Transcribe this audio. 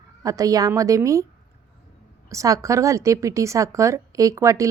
आता यामध्ये मी साखर घालते, पिठी साखर. 1 वाटी.